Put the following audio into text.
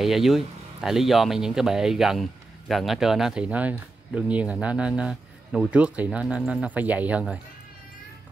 Ở dưới, tại lý do mà những cái bệ gần gần ở trên đó thì nó đương nhiên là nó nuôi trước thì nó phải dày hơn rồi.